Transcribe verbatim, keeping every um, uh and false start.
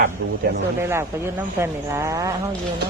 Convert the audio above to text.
บดูแต่เนาะ โชคได้ลาภก็อยู่น้ำเพิ่นนี่ล่ะเฮาอยู่นำ